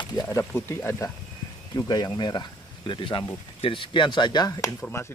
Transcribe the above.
Ya, ada putih, ada juga yang merah sudah disambung. Jadi sekian saja informasi.